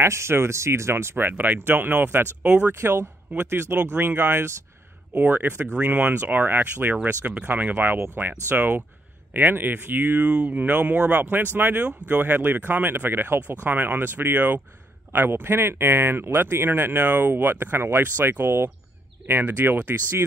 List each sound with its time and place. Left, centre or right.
0.0 s speech: right
1.3 s speech: right
2.8 s speech: right
5.1 s speech: right
7.8 s speech: right
10.2 s speech: right
10.5 s speech: right
15.1 s speech: right